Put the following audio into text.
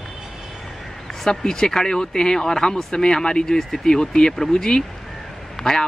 सब पीछे खड़े होते हैं और हम उस समय हमारी जो स्थिति होती है प्रभु जी भया।